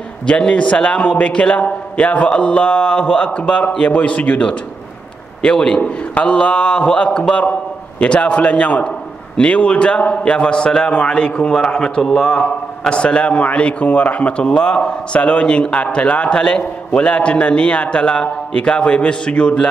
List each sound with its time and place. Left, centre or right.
0.3 s a man's voice: left
12.0 s a man's voice: centre
12.3 s a man's voice: left